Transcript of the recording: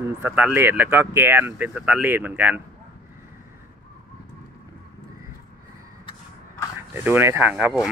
สแตนเลสแล้วก็แกนเป็นสแตนเลสเหมือนกัน เดี๋ยวดูในถังครับผม